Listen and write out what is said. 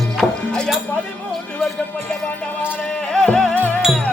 ஐயா 13 வருஷம் பஞ்ச பாண்டவாளே.